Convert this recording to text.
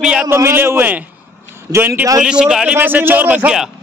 भी या तो मिले हुए हैं, जो इनकी पुलिस की गाड़ी में से चोर भग गया।